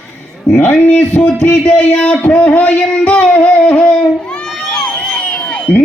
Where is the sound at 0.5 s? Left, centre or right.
Left.